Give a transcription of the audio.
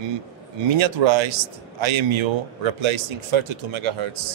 Miniaturized IMU replacing 32 MHz.